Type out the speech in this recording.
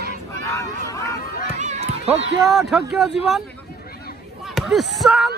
ठोक्यो ठोक्यो जीवन विशाल।